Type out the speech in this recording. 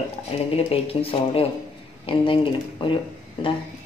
അല്ലെങ്കിൽ ബേക്കിംഗ് സോഡയോ എന്തെങ്കിലും ഒരു ഇതാ.